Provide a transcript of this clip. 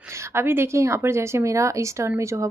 अभी देखिए यहाँ पर जैसे मेरा इस टर्न में जो है।